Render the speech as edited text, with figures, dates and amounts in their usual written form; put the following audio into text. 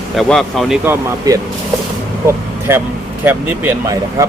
แต่ว่าคราวนี้ก็มาเปลี่ยน พวก cam นี่เปลี่ยนใหม่นะครับ